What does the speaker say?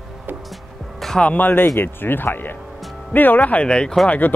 玉ねぎ主題嘅。呢度咧係你，佢係叫。